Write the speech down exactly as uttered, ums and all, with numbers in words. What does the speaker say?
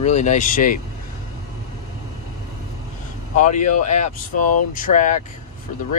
Really nice shape. Audio, apps, phone, track for the